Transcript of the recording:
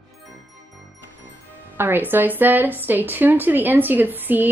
All right, so I said stay tuned to the end so you could see